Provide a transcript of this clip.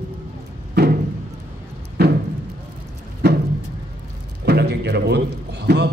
관람객 여러분, 광화문.